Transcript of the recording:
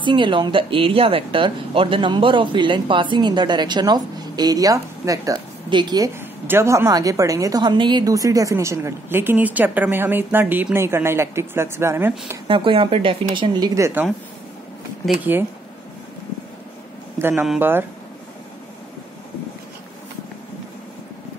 Along the area vector और the number of field line passing in the direction of area vector. देखिए जब हम आगे पढ़ेंगे तो हमने ये दूसरी डेफिनेशन कर ली, लेकिन इस चैप्टर में हमें इतना डीप नहीं करना इलेक्ट्रिक फ्लक्स के बारे में। मैं आपको यहाँ पर डेफिनेशन लिख देता हूँ। देखिए, the number